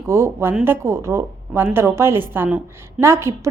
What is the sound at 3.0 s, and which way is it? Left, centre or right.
Speech, right.